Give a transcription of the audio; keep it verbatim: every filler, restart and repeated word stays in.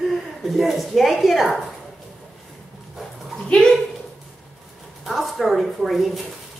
Just yank it off. You get it? I'll start it for you.